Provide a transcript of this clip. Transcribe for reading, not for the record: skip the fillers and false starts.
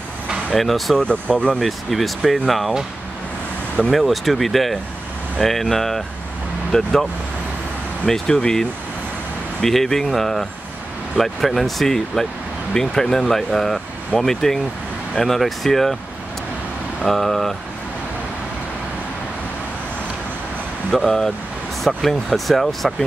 And also the problem is, if you spay now, the milk will still be there, and the dog may still be behaving like pregnancy, like being pregnant, like vomiting, anorexia, suckling herself, suckling.